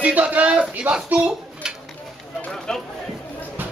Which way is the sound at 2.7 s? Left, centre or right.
Centre.